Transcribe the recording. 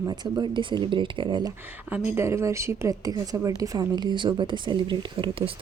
मामाचा birthday celebrate करायला. आम्ही दरवर्षी प्रत्येकाचा बर्थडे फॅमिलीसोबतच सेलिब्रेट करत असतो.